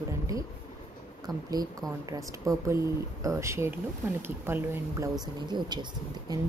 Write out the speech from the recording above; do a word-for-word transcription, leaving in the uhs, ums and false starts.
చూడండి, complete contrast purple షేడ్లో మనకి పళ్ళు అండ్ బ్లౌజ్ అనేది వచ్చేస్తుంది. అండ్.